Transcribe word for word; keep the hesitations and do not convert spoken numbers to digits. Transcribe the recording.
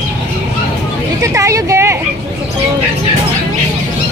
Dito tayo, ge.